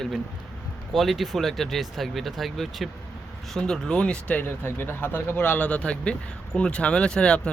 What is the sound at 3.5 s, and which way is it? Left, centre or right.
Speech, centre.